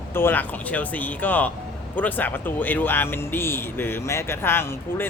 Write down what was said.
ตัวหลักของเชลซีก็ผู้รักษาประตูเอดูอาร์เมนดี้หรือแม้กระทั่งผู้เล่น